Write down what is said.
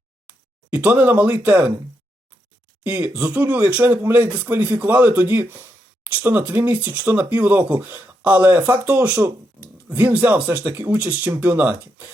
І то не на малий термін. І Зозулю, якщо я не помиляюсь, дискваліфікували тоді чи то на 3 місяці, чи то на півроку. Але факт того, що він взяв все ж таки участь в чемпіонаті.